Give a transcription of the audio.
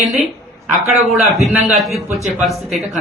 అక్కడ కూడా భిన్నంగా తీర్పు వచ్చే పరిస్థితి అయితే.